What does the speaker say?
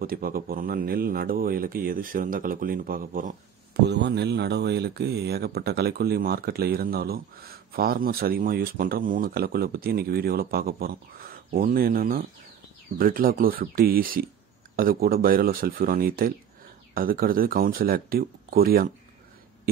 பற்றி பார்க்க போகிறோம்னா, நெல் நடவு வயலுக்கு எது சிறந்த களைக்கொல்லின்னு பார்க்க போகிறோம். பொதுவாக நெல் நடவு வயலுக்கு ஏகப்பட்ட களைக்கொல்லி மார்க்கெட்டில் இருந்தாலும் ஃபார்மர்ஸ் அதிகமாக யூஸ் பண்ணுற 3 களைக்கொல்லியை பற்றி இன்றைக்கி வீடியோவில் பார்க்க போகிறோம். ஒன்று என்னென்னா பிரிட்லாக்ளோ 50 EC, அது கூட பைரலோ சல்ஃபியூரான் ஈத்தைல், அதுக்கடுத்தது கவுன்சில் ஆக்டிவ் கொரியான்.